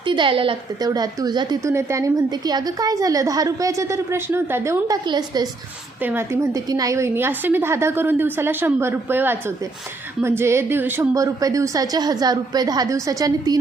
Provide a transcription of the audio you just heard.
ती द्यायला लागते. तेवढ्यात तुळजा तिथून येते आणि म्हणते की अगं काय झालं, 10 रुपयाचा तर प्रश्न होता, देऊन टाकले असतेस. तेव्हा ती म्हणते की नाही वहिनी, असे मी 10-10 करून दिवसाला 100 रुपये वाचवते. म्हणजे 100 रुपये दिवसाचे, 1000 रुपये 10 दिवसाचे आणि 3.